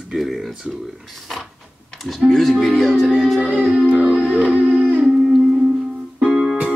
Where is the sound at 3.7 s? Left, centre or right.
Right.